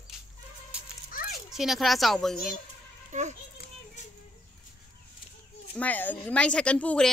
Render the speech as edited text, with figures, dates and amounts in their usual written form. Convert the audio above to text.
ꯁꯤꯅ ꯈꯔ ꯆꯥꯎꯕꯒꯤ꯫ ꯃꯥꯏ ꯁꯥꯏꯀꯜ ꯄꯨꯈ꯭ꯔꯦ꯫